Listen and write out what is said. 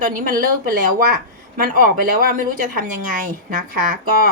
ตอนนี้มันเลิกไปแล้วว่า มันออกไปแล้วว่าไม่รู้จะทำยังไงนะคะ ก็